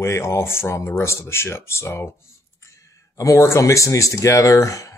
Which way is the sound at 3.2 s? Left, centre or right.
Left.